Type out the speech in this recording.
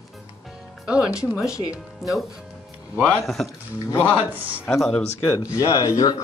Oh, and too mushy. Nope. What? What? I thought it was good. Yeah, you're